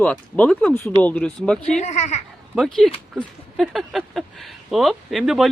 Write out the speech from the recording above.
At. Balıkla mı su dolduruyorsun? Bakayım. Bakayım. Kız. Hop. Hem de balık.